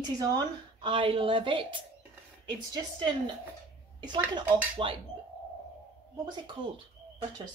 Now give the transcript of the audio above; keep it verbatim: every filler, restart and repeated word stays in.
It is on. I love it. It's just an, it's like an off-white, what was it called? Butter.